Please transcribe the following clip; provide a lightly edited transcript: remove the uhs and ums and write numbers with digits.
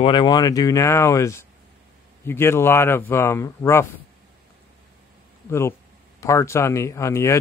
What I want to do now is, you get a lot of rough little parts on the